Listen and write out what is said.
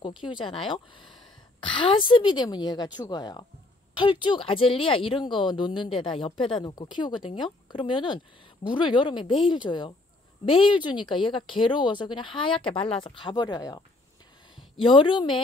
키우잖아요. 가습이 되면 얘가 죽어요. 철쭉, 아젤리아 이런 거 놓는 데다 옆에다 놓고 키우거든요. 그러면은 물을 여름에 매일 줘요. 매일 주니까 얘가 괴로워서 그냥 하얗게 말라서 가버려요. 여름에.